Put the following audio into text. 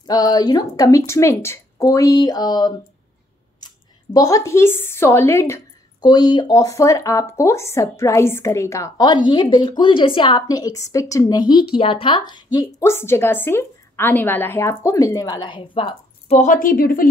Commitment, कोई बहुत ही solid कोई ऑफर आपको सरप्राइज करेगा और ये बिल्कुल जैसे आपने एक्सपेक्ट नहीं किया था, ये उस जगह से आने वाला है, आपको मिलने वाला है। वाह, बहुत ही ब्यूटीफुल।